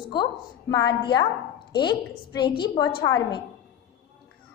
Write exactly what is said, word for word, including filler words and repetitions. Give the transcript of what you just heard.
उसको मार दिया एक स्प्रे की बौछार में।